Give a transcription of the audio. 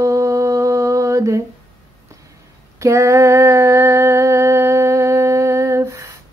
كاف.